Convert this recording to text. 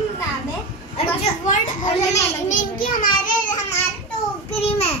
और जो वर्ड मिंकी हमारे टोकरी में।